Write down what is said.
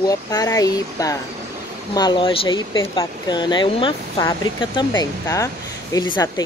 Rua Paraíba. Uma loja hiper bacana, é uma fábrica também, tá? Eles atendem.